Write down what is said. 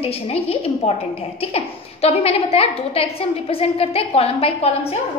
है ये इंपॉर्टेंट है, ठीक है। तो अभी मैंने बताया दो टाइप से हम रिप्रेजेंट करते हैं, column by column से और।